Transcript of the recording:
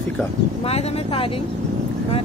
Ficar. Mais da metade, hein?